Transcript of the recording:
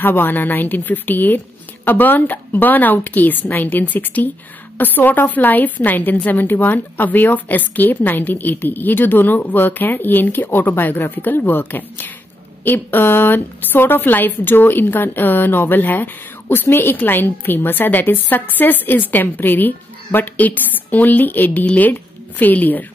Havana 1958, A Burn Out Case 1960, A Sort of Life 1971, A Way of Escape 1980। ये जो दोनों work हैं ये इनके ऑटोबायोग्राफिकल वर्क है। Sort of life जो इनका नॉवल है उसमें एक लाइन फेमस है, that is success is temporary but it's only a delayed failure.